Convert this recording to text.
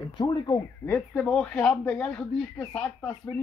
Entschuldigung, letzte Woche haben der Erich und ich gesagt, dass wir